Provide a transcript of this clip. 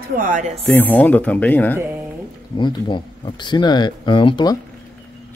Horas. Tem ronda também, né? Tem. Muito bom. A piscina é ampla.